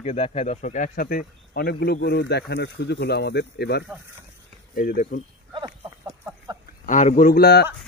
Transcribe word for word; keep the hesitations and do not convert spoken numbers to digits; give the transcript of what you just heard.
দেখায় দর্শক, একসাথে অনেকগুলো গরু দেখানোর সুযোগ হলো আমাদের এবার। এই যে দেখুন, আর গরুগুলা।